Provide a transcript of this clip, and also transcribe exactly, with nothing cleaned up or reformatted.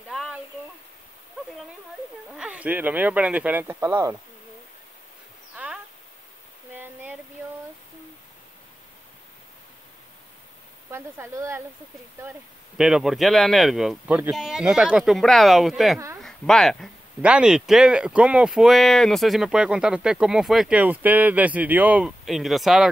Algo. Casi lo mismo dije. Sí, lo mismo pero en diferentes palabras. Ah, me da nervios cuando saluda a los suscriptores. ¿Pero por qué le da nervios? Porque no está acostumbrada a usted. Ajá. Vaya, Dani, ¿qué, cómo fue? No sé si me puede contar usted, ¿cómo fue que usted decidió ingresar al